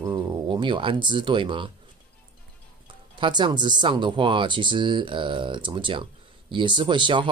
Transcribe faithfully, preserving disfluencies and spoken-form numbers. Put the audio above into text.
嗯，我们有安之队吗？他这样子上的话，其实呃，怎么讲，也是会消耗。